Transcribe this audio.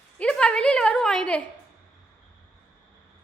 இருப்பா, வெளியில வருவான் இது.